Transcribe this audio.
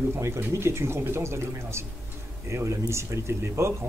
Développement économique est une compétence d'agglomération. Et la municipalité de l'époque,